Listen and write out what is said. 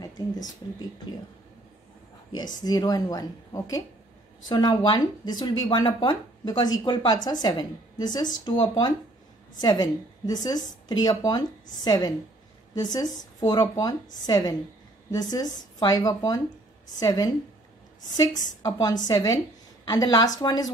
I think this will be clear. Yes, 0 and 1. Okay. So now 1, this will be 1 upon, because equal parts are 7. This is 2 upon 7. This is 3 upon 7. This is 4 upon 7. This is 5 upon 7, 6 upon 7. And the last one is